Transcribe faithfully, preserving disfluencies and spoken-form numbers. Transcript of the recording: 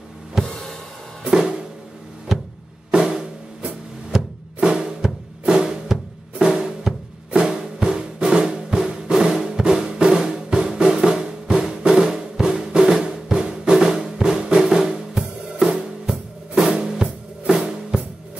(no speech)